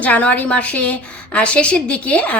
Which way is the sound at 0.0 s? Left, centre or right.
Left.